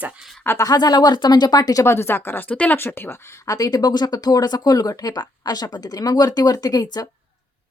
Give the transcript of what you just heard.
आता हा झाला वरचा म्हणजे पाठीच्या बाजूचा आकार असतो, ते लक्षात ठेवा. आता इथे बघू शकता थोडासा खोलगट, हे पहा अशा पद्धतीने. मग वरती वरती घ्यायचं.